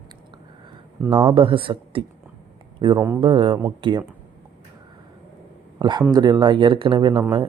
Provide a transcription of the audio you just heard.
ஞாபக சக்தி இது ரொம்ப முக்கியம். அல்ஹம்துலில்லாஹ், ஏற்கனவே நம்ம